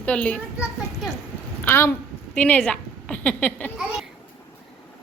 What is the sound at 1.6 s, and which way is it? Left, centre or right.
Speech, left.